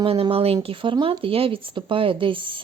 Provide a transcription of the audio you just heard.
У мене маленький формат, я відступаю десь.